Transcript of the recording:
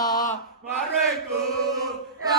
Marruecos.